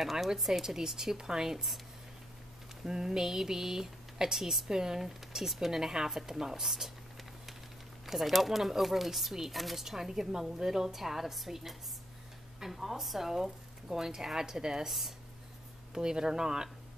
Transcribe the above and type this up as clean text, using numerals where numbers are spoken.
And I would say to these 2 pints, maybe a teaspoon, teaspoon and a half at the most, because I don't want them overly sweet. I'm just trying to give them a little tad of sweetness. I'm also going to add to this, believe it or not,